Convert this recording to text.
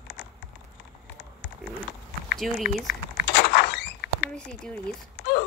Duties. Let me see duties.